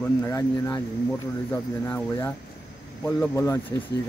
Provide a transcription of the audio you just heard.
Gun धकाः न्यनाः जिं motor reserve यानाः वया बल्ल बल्ल छेँ सीका।